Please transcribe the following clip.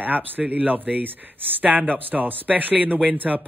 I absolutely love these stand-up style, especially in the winter.